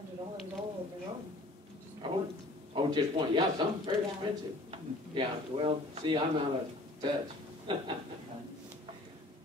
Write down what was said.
$100 all of their own. Just Oh, just one. Yeah, some very expensive. Yeah, well, see, I'm out of touch.